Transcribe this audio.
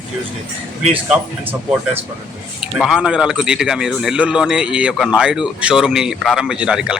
Tuesday. Please come and support us for మహానగరాలకు ధీటుగా మీరు నెల్లూరులోనే ఈ యొక్క నాయుడు షోరూమ్ని ప్రారంభించడానికి గల